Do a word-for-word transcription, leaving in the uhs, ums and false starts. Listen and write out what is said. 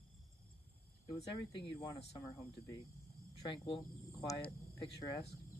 It was everything you'd want a summer home to be. Tranquil, quiet, picturesque.